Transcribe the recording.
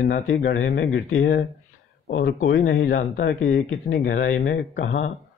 जिन्नाती गड्ढे में गिरती है और कोई नहीं जानता कि ये कितनी गहराई में कहाँ।